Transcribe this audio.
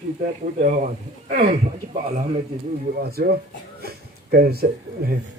Pite pute hon akipah lam e ti diu a chu kan sei.